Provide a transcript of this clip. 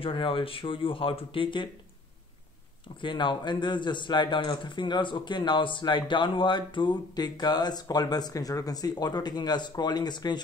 Here I will show you how to take it. Okay, now in this, just slide down your three fingers. Okay, now slide downward to take a scrollable screenshot. You can see auto taking a scrolling screenshot.